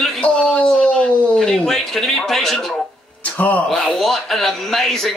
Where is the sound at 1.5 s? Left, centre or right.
Centre.